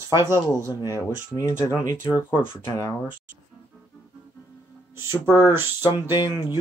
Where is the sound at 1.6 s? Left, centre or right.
Left.